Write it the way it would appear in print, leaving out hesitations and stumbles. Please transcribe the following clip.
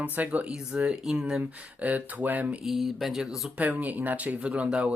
I z innym tłem i będzie zupełnie inaczej wyglądał.